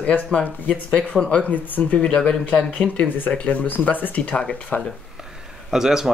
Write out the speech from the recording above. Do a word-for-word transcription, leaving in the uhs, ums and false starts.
Erstmal jetzt weg von Eucken, jetzt sind wir wieder bei dem kleinen Kind, dem Sie es erklären müssen. Was ist die Target-Falle? Also erstmal